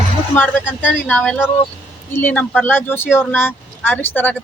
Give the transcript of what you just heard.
ಮಜ್ಬೂತ್ ಮಾಡ್ಬೇಕಂತೇಳಿ ನಾವೆಲ್ಲರೂ ಇಲ್ಲಿ ನಮ್ಮ ಪ್ರಹ್ಲಾದ್ ಜೋಶಿ ಅವ್ರನ್ನ ಆರಿಸಿ ತರಾಕ.